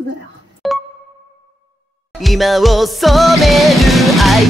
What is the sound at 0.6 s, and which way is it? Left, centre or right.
Music, centre.